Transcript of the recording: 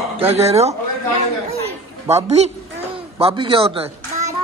क्या कह रहे हो? भाभी? भाभी क्या होता है?